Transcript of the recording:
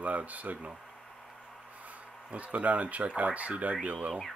Loud signal. Let's go down and check out CW a little.